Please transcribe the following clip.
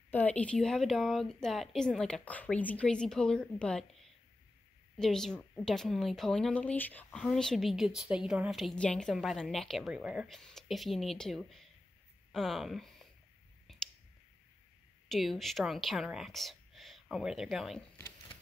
But if you have a dog that isn't like a crazy, crazy puller, but there's definitely pulling on the leash, a harness would be good so that you don't have to yank them by the neck everywhere if you need to do strong counteracts on where they're going.